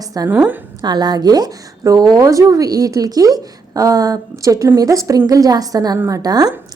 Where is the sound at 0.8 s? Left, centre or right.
Right.